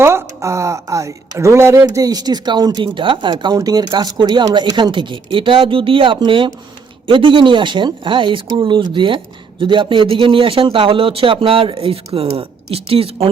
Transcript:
রোলারের যে স্টিচ কাউন্টিংয়ের কাজ করি আমরা এখান থেকে। এটা যদি আপনি এদিকে নিয়ে আসেন, হ্যাঁ, এই স্ক্রু লুজ দিয়ে যদি আপনি এদিকে নিয়ে আসেন তাহলে হচ্ছে আপনার স্টিচ।